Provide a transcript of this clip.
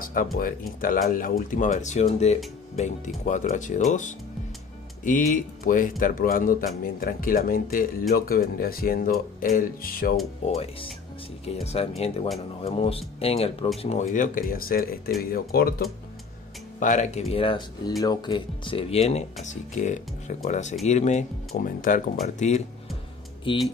A poder instalar la última versión de 24H2 y puedes estar probando también tranquilamente lo que vendría siendo el ShouOS. Así que ya saben, mi gente, bueno, nos vemos en el próximo video. Quería hacer este video corto para que vieras lo que se viene, así que recuerda seguirme, comentar, compartir y